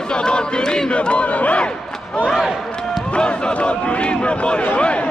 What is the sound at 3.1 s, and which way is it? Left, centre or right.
Speech, left.